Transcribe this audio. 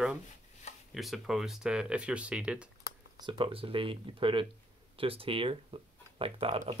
You're supposed to, if you're seated, supposedly you put it just here, like that.